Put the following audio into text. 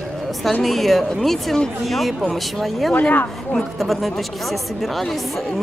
Остальные митинги, помощь военным. Мы как-то в одной точке все собирались.